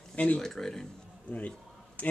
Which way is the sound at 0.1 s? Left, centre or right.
Left.